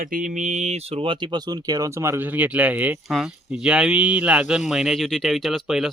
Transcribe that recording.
साठी मी सुरुवातीपासून केरॉनचं मार्गदर्शन घेतले आहे. ज्यावेळी लागण महिन्याची होती त्यावेळी त्याला पहिला.